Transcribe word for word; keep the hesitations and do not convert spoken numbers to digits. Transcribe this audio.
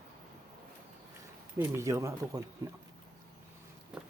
นี่มีเยอะมากทุกคนเนี่ย